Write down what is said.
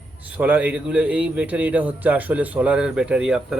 Solar এইগুলো, এই battery এটা হচ্ছে আসলে সোলারের ব্যাটারি। আপনারা।